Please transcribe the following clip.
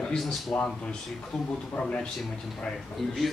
Бизнес-план, то есть и кто будет управлять всем этим проектом?